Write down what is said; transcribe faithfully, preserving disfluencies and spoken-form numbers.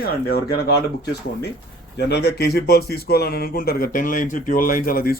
And ఎవరికైనా కావాలంటే book చేసుకోండి. జనరల్గా కేసీ పర్ల్స్ తీసుకోవాలని అనుకుంటారు కదా, ten lines, twelve lines అలా.